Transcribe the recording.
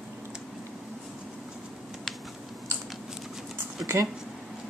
Okay.